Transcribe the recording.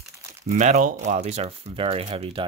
Metal. Wow, these are very heavy die.